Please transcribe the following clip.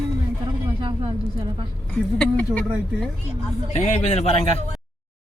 తిరుపతి ప్రశాసాలు చూసారా? తిప్పుకుని చూడరు అయితే. టైం అయిపోయింది పరంగా.